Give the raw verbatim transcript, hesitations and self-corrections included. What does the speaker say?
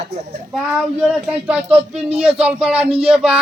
বা উইয়ে তাই তয় তদবির নিয়ে জলপাড়া নিয়ে বা।